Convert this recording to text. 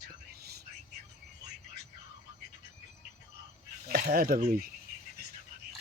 হ্যাঁ, এটা রুই।